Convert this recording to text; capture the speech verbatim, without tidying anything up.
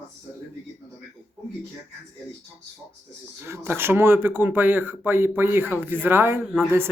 Was ist da drin, wie geht man damit um? Umgekehrt, ganz ehrlich, Tox Fox, das ist sowas. Так що мой опікун поїх- пої- поїхав в Ізраїль на десять.